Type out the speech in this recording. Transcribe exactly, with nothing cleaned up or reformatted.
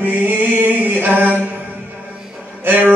Me and.